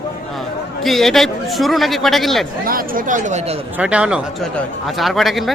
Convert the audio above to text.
কি এটাই শুরু নাকি কয়টা কিনলেন? না, ছয়টা হইলো ভাই। ছয়টা হলো? ছয়টা। আচ্ছা, আর কয়টা কিনবেন?